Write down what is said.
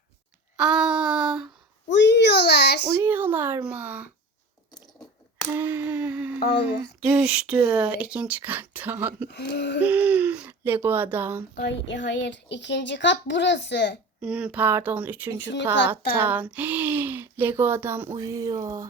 Aa, Uyuyorlar. Uyuyorlar mı? He. Allah. Düştü ikinci kattan. Lego adam. Ay, hayır. İkinci kat burası. Pardon, üçüncü Üçüncü kattan. Lego adam uyuyor.